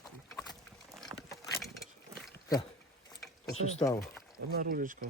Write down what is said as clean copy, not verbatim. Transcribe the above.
Так, по суставу. Одна рулечка.